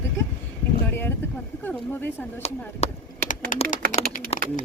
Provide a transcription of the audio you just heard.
எங்களுடைய இடத்துக்கு வரதுக்கு ரொம்பவே சந்தோஷமாக இருக்குது. ரொம்ப நன்றி.